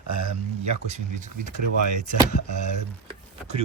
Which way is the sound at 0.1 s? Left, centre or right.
Right.